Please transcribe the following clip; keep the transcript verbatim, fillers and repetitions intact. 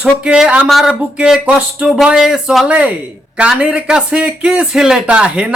শোকে আমার বুকে কষ্ট বয়ে চলে, কানের কাছে কে ছেলেটা হেনা।